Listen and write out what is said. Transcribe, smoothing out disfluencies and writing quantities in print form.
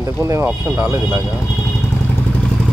ఇంతకుముందు ఏమో ఆప్షన్ రాలేదు ఇలాగా.